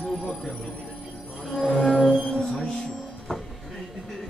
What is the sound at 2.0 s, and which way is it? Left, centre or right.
Music, centre.